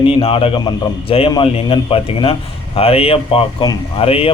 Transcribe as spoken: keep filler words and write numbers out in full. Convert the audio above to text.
நாடக மன்றம் ஜெயமாலினி எங்கன்னு பார்த்தீங்கன்னா அரையப்பாக்கம். அரைய.